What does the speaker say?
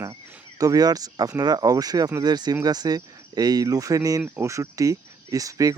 তো ভিউয়ার্স, আপনারা অবশ্যই আপনাদের সিম গাছে এই লুফেনিন ওষুধটি স্প্রে।